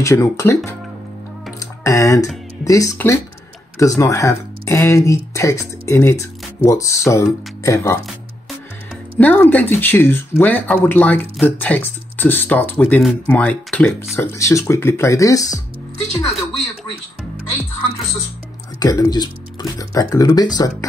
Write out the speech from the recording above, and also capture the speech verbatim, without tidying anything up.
Original clip, and this clip does not have any text in it whatsoever. Now I'm going to choose where I would like the text to start within my clip. So let's just quickly play this. Did you know that we have reached eight hundred subscribers? Okay, let me just put that back a little bit. So